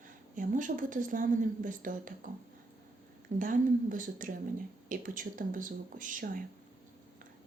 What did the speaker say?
Я можу бути зламаним без дотику, даним без утримання і почутим без звуку. Що я?